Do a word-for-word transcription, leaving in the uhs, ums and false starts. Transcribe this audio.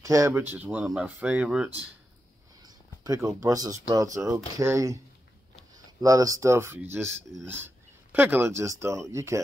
Cabbage is one of my favorites. Pickled Brussels sprouts are okay. A lot of stuff you just, you just pickle it just don't. You can't.